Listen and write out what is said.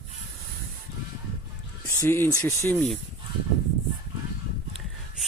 Всі інші сім'ї.